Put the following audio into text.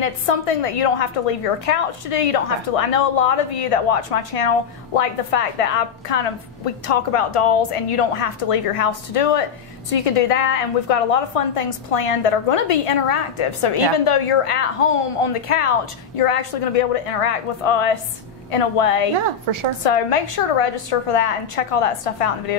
It's something that you don't have to leave your couch to do. You don't have to. I know a lot of you that watch my channel like the fact that we talk about dolls and you don't have to leave your house to do it. So you can do that, and we've got a lot of fun things planned that are going to be interactive. So even though you're at home on the couch, you're actually going to be able to interact with us in a way. Yeah, for sure. So make sure to register for that and check all that stuff out in the video.